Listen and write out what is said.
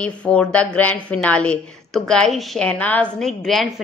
For the grand finale. तो guys, Shehnaaz ने grand.